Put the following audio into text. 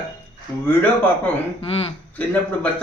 Widow పాపం చిన్నప్పుడు భర్త.